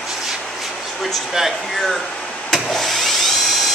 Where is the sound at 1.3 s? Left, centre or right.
Centre.